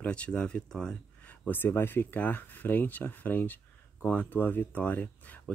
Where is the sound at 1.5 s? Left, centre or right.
Left.